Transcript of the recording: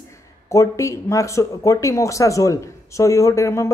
Cotrimoxazole. So you have to remember.